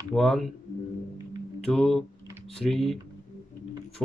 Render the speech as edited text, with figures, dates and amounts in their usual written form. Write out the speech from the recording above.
1 2 3.